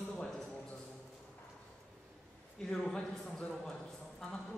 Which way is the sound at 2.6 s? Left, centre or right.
Centre.